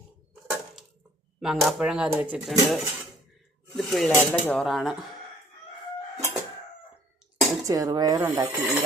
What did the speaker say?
മാങ്ങാപ്പഴം കറി വെച്ചിട്ടുണ്ട്. ഇത് പിള്ളേരുടെ ചോറാണ്. ചെറുപയറുണ്ടാക്കി.